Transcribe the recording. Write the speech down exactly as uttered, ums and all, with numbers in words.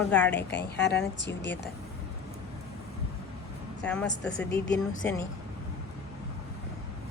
બગાડે કાંઈ હારા નથી સીવી દેતા. આ મસ્ત છે દીદીનું છે ને.